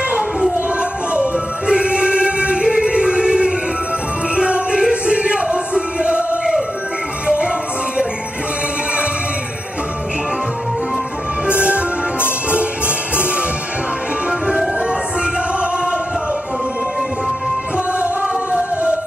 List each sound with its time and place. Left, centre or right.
0.1 s a sound: centre
1.7 s choir: centre
4.4 s music: centre
11.4 s music: right
14.4 s music: centre
17.7 s music: right